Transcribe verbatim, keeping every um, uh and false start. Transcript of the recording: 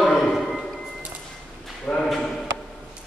Barnaamijka.